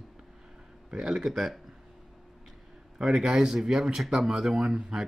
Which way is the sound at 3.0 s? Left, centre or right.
Centre.